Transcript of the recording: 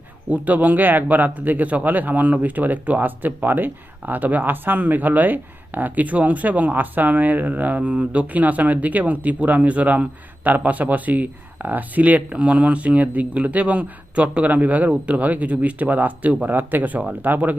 উত্তরবঙ্গে একবার রাত্রি থেকে সকালে সামান্য বৃষ্টিপাত একটু আসতে পারে। তবে আসাম, মেঘালয়ে কিছু অংশ এবং আসামের দক্ষিণ আসামের দিকে এবং ত্রিপুরা, মিজোরাম, তার পাশাপাশি সিলেট, ময়মনসিংহের দিকগুলোতে এবং চট্টগ্রাম বিভাগের উত্তরভাগে কিছু বৃষ্টিপাত আসতেও পারে রাত থেকে সকালে। তারপরে।